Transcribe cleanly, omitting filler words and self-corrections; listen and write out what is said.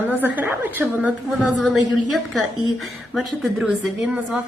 Вона Захаревича, вона тому названа Юльєтка. І бачите, друзі, він назвав.